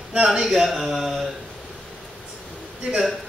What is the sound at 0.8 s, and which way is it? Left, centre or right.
Mantra, centre.